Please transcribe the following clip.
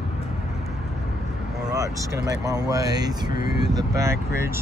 All right, just gonna make my way through the back ridge.